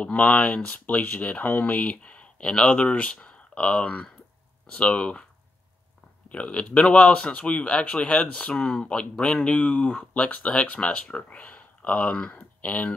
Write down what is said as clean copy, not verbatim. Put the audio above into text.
Minds, Blaze You Dead Homie, and others. So, you know, it's been a while since we've actually had some, like, brand new Lex the Hexmaster. And